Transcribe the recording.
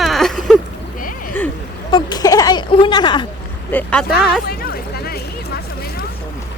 ¿Qué? ¿Por qué hay una de atrás? Bueno, están ahí, más o menos.